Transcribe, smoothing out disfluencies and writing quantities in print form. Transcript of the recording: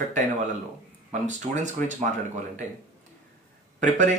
Effect అయిన వాళ్ళలో మనం స్టూడెంట్స్ గురించి మాట్లాడుకోవాలంటే ప్రిపరేషన్.